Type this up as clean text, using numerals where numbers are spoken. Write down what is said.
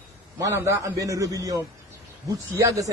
Maanaam daa am benn rébellion bu ci yàgg.